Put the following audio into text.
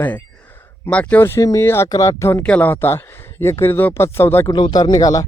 आहे. मागच्या वर्षी मी 1158 केला होता. एकरी जवळपास 14 किलो उतार निघाला.